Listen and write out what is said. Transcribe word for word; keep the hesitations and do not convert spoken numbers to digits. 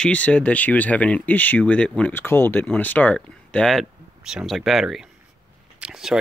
She said that she was having an issue with it when it was cold, didn't want to start. That sounds like battery. So